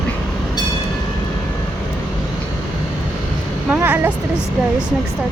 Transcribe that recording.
Mga alas 3 guys, nag-start.